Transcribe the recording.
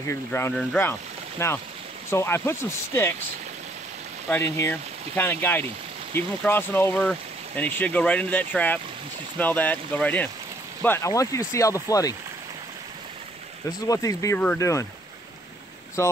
Here to the drownder and drown. Now, so I put some sticks right in here to kind of guide him. Keep him crossing over, and he should go right into that trap. You should smell that and go right in. But I want you to see all the flooding. This is what these beaver are doing. So